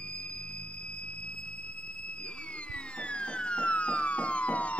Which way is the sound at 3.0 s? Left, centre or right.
Left.